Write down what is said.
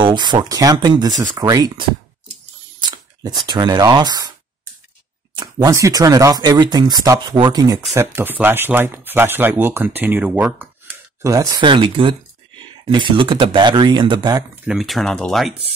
So for camping, this is great. Let's turn it off. Once you turn it off, everything stops working except the flashlight. Flashlight will continue to work. So that's fairly good. And if you look at the battery in the back, let me turn on the lights.